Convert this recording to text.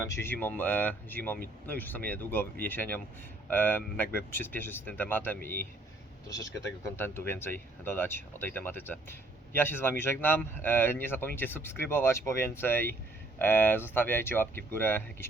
Się zimą, no już w sumie niedługo jesienią, jakby przyspieszyć z tym tematem i troszeczkę tego kontentu więcej dodać o tej tematyce. Ja się z Wami żegnam. Nie zapomnijcie subskrybować po więcej. Zostawiajcie łapki w górę, jakiś